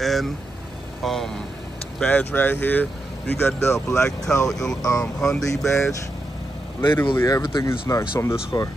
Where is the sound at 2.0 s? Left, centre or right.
Left.